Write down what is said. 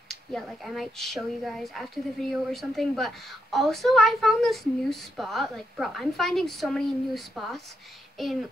Yeah, like I might show you guys after the video or something. But also I found this new spot. Like, bro, I'm finding so many new spots in